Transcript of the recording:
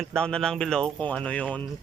Down na lang below kung ano yung